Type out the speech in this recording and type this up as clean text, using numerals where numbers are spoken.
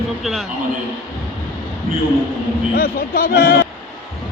আমাদের প্রিয় মুখ্যমন্ত্রী।